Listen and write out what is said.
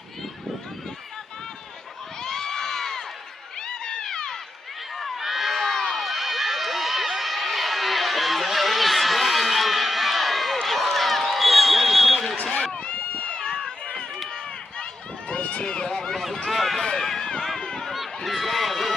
And that is down. First 10 for the Aquanauts. He dropped back. He's going.